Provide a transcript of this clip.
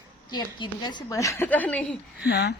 เก็บกินก็สิเบิดแล้วตอนนี้ นะ